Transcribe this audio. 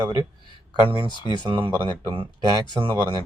അവർ convenience fees എന്നും പറഞ്ഞിട്ടും tax എന്ന് പറഞ്ഞിട്ടും.